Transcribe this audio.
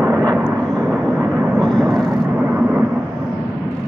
(no speech)